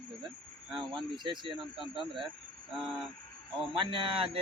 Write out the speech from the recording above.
ಒಂದು ವಿಶೇಷ ಏನಂತಂತಂದ್ರೆ, ಅವ ಮೊನ್ನೆ.